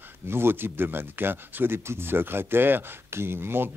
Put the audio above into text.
Nouveau type de mannequin, soit des petites secrétaires qui montent.